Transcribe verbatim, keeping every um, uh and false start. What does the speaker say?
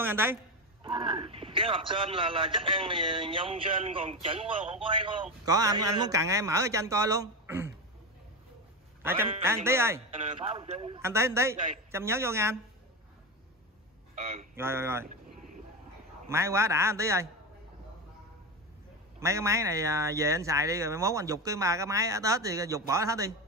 Anh Tí. Cái hộp sên là là chắc ăn nhông sên còn chuẩn không, không có ai không? Có anh, anh muốn cần em mở cho anh coi luôn. À, chăm, à, anh Tí ơi. Anh Tí, anh Tí, chăm nhớ vô nha anh. Ừ. Rồi rồi rồi. Máy quá đã anh Tí ơi. Mấy cái máy này về anh xài đi rồi mai mốt anh dục cái ba cái máy ết ết thì dục bỏ hết đi.